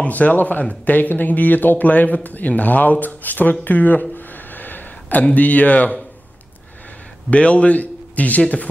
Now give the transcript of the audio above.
Zelf en de tekening die het oplevert in de houtstructuur. En die beelden die zitten.